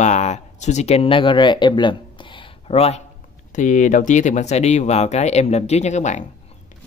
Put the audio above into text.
Và Shuriken Nagare Emblem. Rồi, thì đầu tiên thì mình sẽ đi vào cái emblem trước nha các bạn.